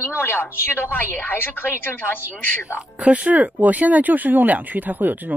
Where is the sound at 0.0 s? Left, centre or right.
Left.